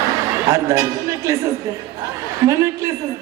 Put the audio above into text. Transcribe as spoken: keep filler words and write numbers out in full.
अर्धा अर्धा. नेकलेसच द्या, मग नेकलेसच.